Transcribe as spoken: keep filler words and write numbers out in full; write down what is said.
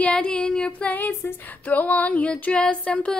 Get in your places, throw on your dress and put